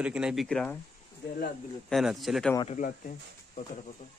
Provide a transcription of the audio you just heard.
लेकिन नहीं बिक रहा है ना। तो चलिए टमाटर लाते हैं, पकड़ पकड़।